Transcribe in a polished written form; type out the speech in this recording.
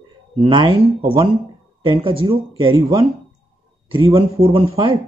9 और 1 10 का 0 कैरी 1 3 1 4 1 5।